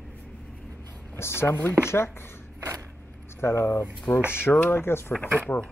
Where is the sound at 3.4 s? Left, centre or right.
Left.